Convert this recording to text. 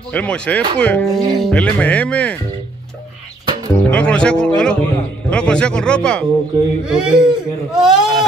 El Moisés, pues. El MM. ¿No lo conocía con ropa? Ok, fierro.